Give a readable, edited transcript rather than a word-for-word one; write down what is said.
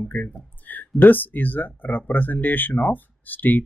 നമുക്ക് എഴുതാം. This is a representation of state.